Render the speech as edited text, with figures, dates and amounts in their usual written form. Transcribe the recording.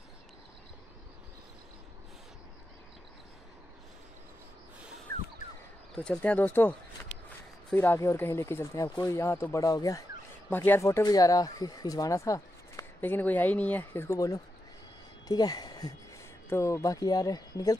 तो चलते हैं दोस्तों, फिर आगे और कहीं लेके चलते हैं आपको। यहाँ तो बड़ा हो गया। बाकी यार फ़ोटो भी जा रहा खिंचवाना था, लेकिन कोई है ही नहीं है, किसको बोलूँ, ठीक है। तो बाकी यार निकल।